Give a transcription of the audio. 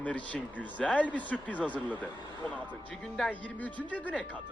İçin güzel bir sürpriz hazırladı. 16. Günden 23. Güne kadar.